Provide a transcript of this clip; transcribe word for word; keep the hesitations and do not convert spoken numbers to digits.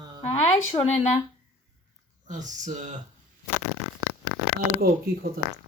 হ্যাঁ, শোনে না। আচ্ছা, আর কও কি কথা?